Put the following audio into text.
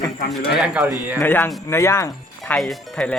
เนื้อย่างเกาหลี เนื้อย่างไทยไทยแล